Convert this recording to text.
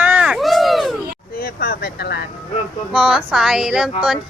าก ซื้อให้พ่อไปตลาด มอไซค์เริ่มต้น